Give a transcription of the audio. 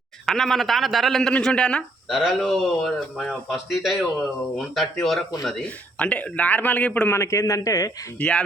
అన్న, మన తాన ధరలు ఎంత నుంచి ఉంటాయి అన్న? ధరలు మన ఫస్ట్ అయితే 130 వరకు ఉన్నది. అంటే నార్మల్గా ఇప్పుడు మనకేంటంటే 50.